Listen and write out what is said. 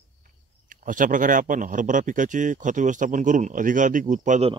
अशा प्रकारे आपण हरभरा पिकाचे खत व्यवस्थापन करून अधिकाधिक उत्पादन.